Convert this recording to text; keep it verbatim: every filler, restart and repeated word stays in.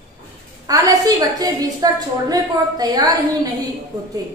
आलसी बच्चे बिस्तर छोड़ने को तैयार ही नहीं होते।